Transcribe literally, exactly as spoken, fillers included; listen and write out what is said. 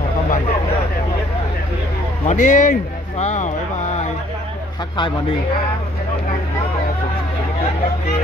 เข้ามา หมอดิ้งว้าวบ๊ายบาย ทักทายหมอดิ้ง